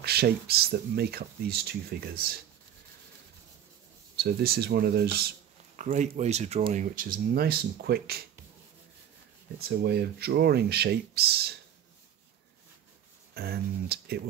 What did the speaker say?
Shapes that make up these two figures. So this is one of those great ways of drawing which is nice and quick. It's a way of drawing shapes, and it